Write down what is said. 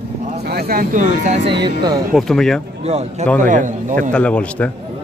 84, 87. Оптом iga? Yo'q, donaga kattalab olishdi.